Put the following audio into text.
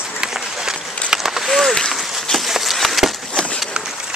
Off the board.